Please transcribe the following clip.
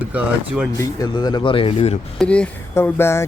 കാച്ചി വണ്ടി എന്ന് തന്നെ പറയേണ്ടി വരും. ഇനി നമ്മൾ ബാക്ക്.